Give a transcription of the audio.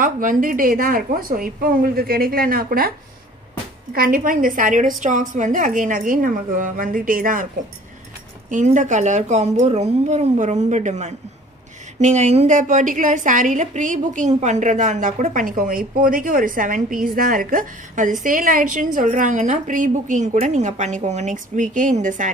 வந்துகிட்டே தான் இருக்கும். ஸோ இப்போ உங்களுக்கு கிடைக்கலன்னா கூட கண்டிப்பாக இந்த சாரியோட ஸ்டாக்ஸ் வந்து அகெயின் அகெயின் நமக்கு வந்துகிட்டே தான் இருக்கும். இந்த கலர் காம்போ ரொம்ப ரொம்ப ரொம்ப டிமாண்ட். நீங்கள் இந்த பர்டிகுலர் சாரியில் ப்ரீ புக்கிங் பண்ணுறதா இருந்தால் கூட பண்ணிக்கோங்க. இப்போதைக்கு ஒரு 7 பீஸ் தான் இருக்குது. அது சேல் ஆயிடுச்சுன்னு சொல்கிறாங்கன்னா ப்ரீ புக்கிங் கூட நீங்கள் பண்ணிக்கோங்க. நெக்ஸ்ட் வீக்கே இந்த சாரீ.